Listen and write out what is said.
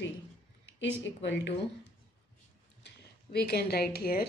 3 is equal to, we can write here.